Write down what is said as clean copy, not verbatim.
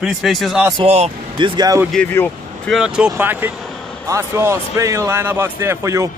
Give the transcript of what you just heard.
Pretty spacious as well. This guy will give you trailer tow package as well, spraying liner box there for you.